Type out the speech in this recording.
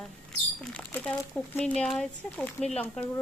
এটা কুকমির নেওয়া হয়েছে, কুকমির লঙ্কার গুঁড়ো।